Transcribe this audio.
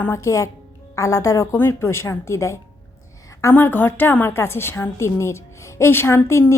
আমাকে এক আলাদা রকমের প্রশান্তি দেয়। আমার ঘরটা আমার কাছে শান্তির নীড়। এই শান্তির।